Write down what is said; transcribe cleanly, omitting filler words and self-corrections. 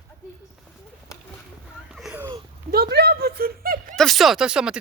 Добре, пацани. Та все, Матвій.